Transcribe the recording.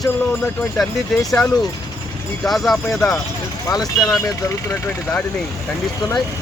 దేశంలో ఉన్నటువంటి అన్ని దేశాలు ఈ గాజా మీద, పాలస్తీనా మీద జరుగుతున్నటువంటి దాడిని ఖండిస్తున్నాయి.